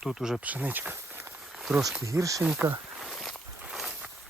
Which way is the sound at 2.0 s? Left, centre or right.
Right.